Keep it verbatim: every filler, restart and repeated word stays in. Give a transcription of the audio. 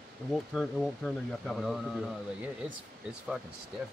It won't turn. It won't turn there. You have to have a hook to No, no, no, do it. no. Like it, it's it's fucking stiff.